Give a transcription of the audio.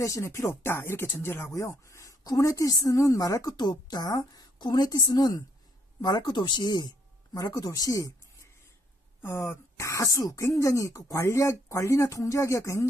Orchestration이 필요 없다. 이렇게 전제를 하고요. Kubernetes는 말할 것도 없다. Kubernetes는 말할 것도 없이 다수 굉장히 그 관리나 통제하기가 굉장히.